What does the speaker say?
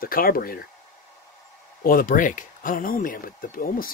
The carburetor. Or the brake. I don't know, man, but it almost